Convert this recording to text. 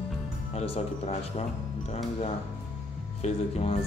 Olha só que prático, ó. Então já fez aqui umas